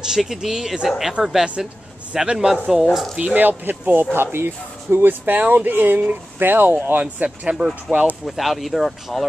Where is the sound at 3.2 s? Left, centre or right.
Right.